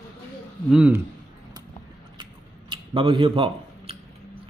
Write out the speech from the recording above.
Barbecue pork.